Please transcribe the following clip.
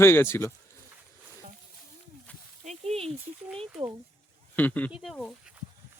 হয়ে গেছিল। কি কিছু নেই তো, কি দেবো?